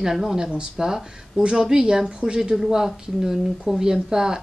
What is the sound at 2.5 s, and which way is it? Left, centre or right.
Speech, centre.